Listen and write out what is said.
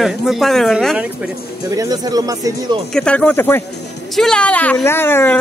Muy padre, ¿verdad? Sí, gran experiencia. Deberían de hacerlo más seguido. ¿Qué tal? ¿Cómo te fue? ¡Chulada! Chulada, ¿verdad?